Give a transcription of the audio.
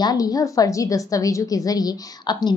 ली है और फर्जी दस्तावेजों के जरिए अपने।